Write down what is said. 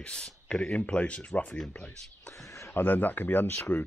Get it in place, it's roughly in place. And then that can be unscrewed.